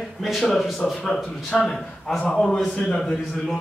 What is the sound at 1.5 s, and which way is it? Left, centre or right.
A man's voice, centre.